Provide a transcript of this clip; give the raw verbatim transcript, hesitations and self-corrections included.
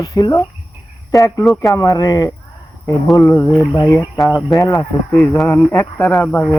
ছিল। তো এক লোক আমারে বললো যে ভাই একটা বেল আছে, তুই যখন একতারা বাজে।